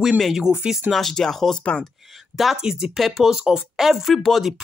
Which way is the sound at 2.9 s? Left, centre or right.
Centre.